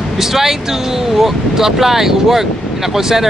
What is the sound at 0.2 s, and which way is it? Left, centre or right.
Speech, centre.